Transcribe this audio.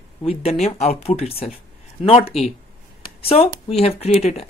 with the name output itself, not A. So we have created.